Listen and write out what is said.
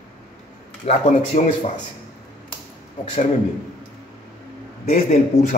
La conexión es fácil. Observen bien. Desde el pulsador.